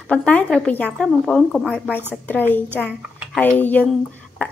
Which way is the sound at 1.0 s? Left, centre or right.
Centre.